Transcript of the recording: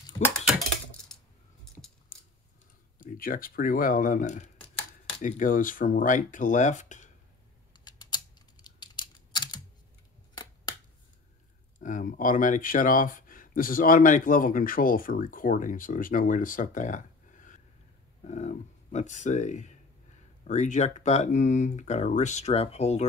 Oops. It ejects pretty well, doesn't it? It goes from right to left. Automatic shut off. This is automatic level control for recording, so there's no way to set that. Let's see. Our eject button, got a wrist strap holder.